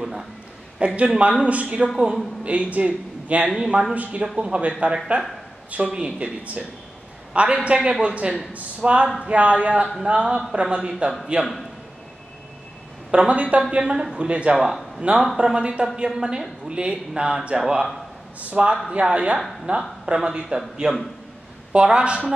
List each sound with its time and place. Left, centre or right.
0.0 s a sound: centre
0.7 s a woman's voice: right
3.4 s speech: centre
3.9 s a woman's voice: right; by 11.1 s centre
13.1 s a woman's voice: right
18.4 s speech: right
18.9 s a woman's voice: right
20.2 s speech: centre
21.7 s a woman's voice: right